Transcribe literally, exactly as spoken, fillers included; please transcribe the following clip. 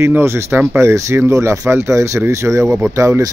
Están padeciendo la falta del servicio de agua potable.